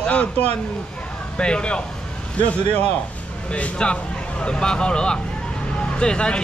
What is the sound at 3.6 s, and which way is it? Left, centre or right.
Speech, left.